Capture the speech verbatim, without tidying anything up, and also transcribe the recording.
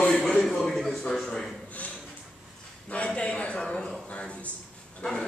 When did Kobe get his first ring? Nine, Decade ago. Nineties.